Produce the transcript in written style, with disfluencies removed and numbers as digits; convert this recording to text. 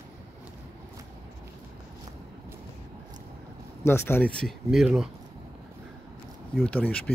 Na stanici mirno, jutarnji špic.